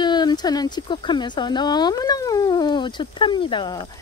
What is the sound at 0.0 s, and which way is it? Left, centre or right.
Speech, centre.